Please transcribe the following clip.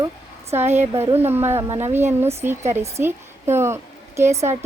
ಸಾಹೇಬರು ನಮ್ಮ ಮನವಿಯನ್ನು ಸ್ವೀಕರಿಸಿ KSRT.